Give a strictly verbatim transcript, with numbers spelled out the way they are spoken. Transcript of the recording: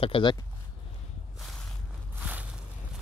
Ezek.